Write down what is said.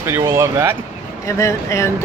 Video will love that. And